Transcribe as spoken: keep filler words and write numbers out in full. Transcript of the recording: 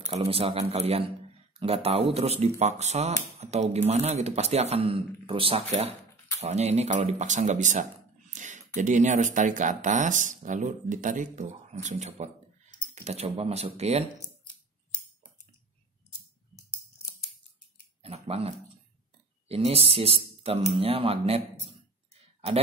Kalau misalkan kalian nggak tahu terus dipaksa atau gimana gitu, pasti akan rusak ya. Soalnya ini kalau dipaksa nggak bisa. Jadi ini harus tarik ke atas, lalu ditarik tuh langsung copot. Kita coba masukin. Enak banget. Ini sistemnya magnet. Ada